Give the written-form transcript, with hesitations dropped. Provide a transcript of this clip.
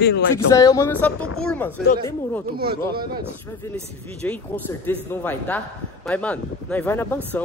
Se quiser, eu mando mensagem pro Toguro, mano. Então demorou, Toguro. A gente vai ver nesse vídeo aí, com certeza não vai dar. Mas, mano, nós vai na mansão.